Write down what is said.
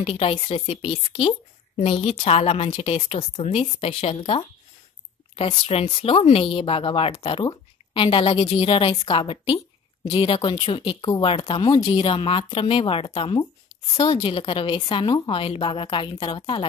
Rice రెసిపీస్కి నెయ్యి చాలా మంచి టేస్ట్ వస్తుంది. స్పెషల్గా రెస్టారెంట్స్లో నెయ్యి బాగా వాడతారు. అండ్ అలాగే జీరా రైస్ కాబట్టి జీరా కొంచెం ఎక్కువ వాడతాము, జీరా మాత్రమే వాడతాము. సో జీలకర్ర వేసాను. ఆయిల్ బాగా కాగిన తర్వాత అలా.